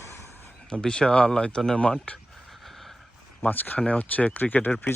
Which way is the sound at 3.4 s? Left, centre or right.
Left.